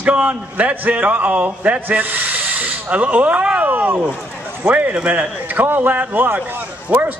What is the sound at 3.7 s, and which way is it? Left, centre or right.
Speech, right.